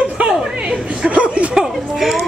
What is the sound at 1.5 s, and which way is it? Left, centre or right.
Speech, centre.